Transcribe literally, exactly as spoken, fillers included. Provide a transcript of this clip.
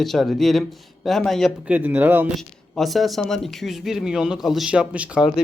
Geçerli diyelim. Ve hemen Yapı Kredi neler almış? Aselsan'dan iki yüz bir milyonluk alış yapmış. Kardemir